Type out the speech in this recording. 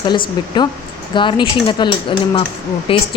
ಕಲಿಸ್ಬಿಟ್ಟು garnishing ಅಥವಾ ನಿಮ್ಮ ಟೇಸ್ಟಿಗೆ.